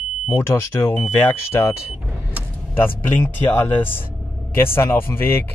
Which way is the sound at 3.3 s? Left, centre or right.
Left.